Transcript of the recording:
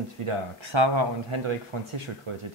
Wieder Xaver und Hendrik von Seeschildkröte.